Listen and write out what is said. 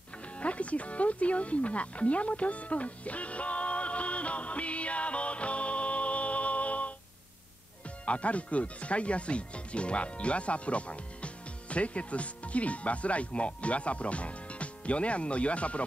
各種スポーツ用品は宮本スポーツ。明るく使いやすいキッチンは湯浅プロパン。清潔すっきりバスライフも湯浅プロパン。ヨネアンの湯浅プロ。